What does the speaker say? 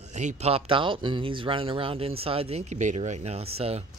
He popped out and he's running around inside the incubator right now. So.